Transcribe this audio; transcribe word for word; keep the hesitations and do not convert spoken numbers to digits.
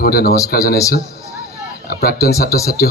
প্ৰথমতে নমস্কাৰ জনাইছোঁ। প্ৰাক্তন ছাত্ৰ ছাত্ৰী।